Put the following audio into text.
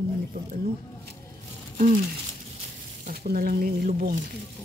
Naman pag ano. Ako na lang ning ilubong.